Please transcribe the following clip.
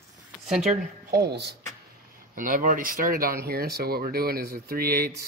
Centered holes. And I've already started on here, so what we're doing is a 3/8.